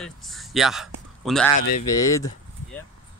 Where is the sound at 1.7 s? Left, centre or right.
Left.